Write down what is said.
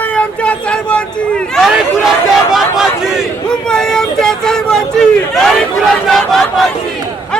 आमच्या साहेबांची, नाही कुणाच्या बापाची. मुंबई आमच्या साहेबांची, नाही कुणाच्या बापाची.